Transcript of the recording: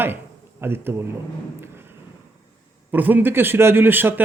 আদিত্য বলল। প্রথম দিকে সিরাজুলের সাথে।